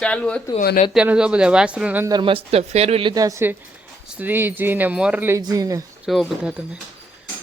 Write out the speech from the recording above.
ચાલુ હતું અને અત્યારે જો બધા વાસરુની અંદર મસ્ત ફેરવી લીધા છે શ્રીજીને, મોરલીજીને. જો બધા તમે.